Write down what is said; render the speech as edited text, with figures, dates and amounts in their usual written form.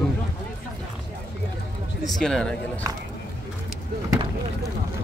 Diskalar akalar.